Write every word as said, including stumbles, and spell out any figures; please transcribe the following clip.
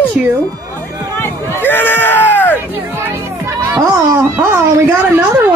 You. Get it! Oh, oh, we got another one.